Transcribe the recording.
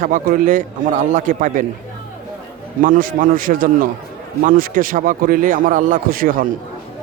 সেবা করিলে আমার আল্লাহকে পাবেন। মানুষ মানুষের জন্য, মানুষকে সেবা করিলে আমার আল্লাহ খুশি হন।